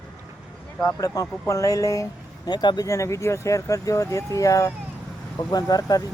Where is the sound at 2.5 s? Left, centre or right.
Left.